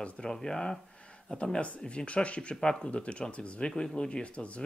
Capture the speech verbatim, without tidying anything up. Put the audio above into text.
Zdrowia. Natomiast w większości przypadków dotyczących zwykłych ludzi jest to zwykły